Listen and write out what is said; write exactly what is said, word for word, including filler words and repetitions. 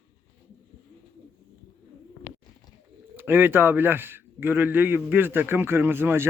Evet abiler, görüldüğü gibi bir takım kırmızı Macar.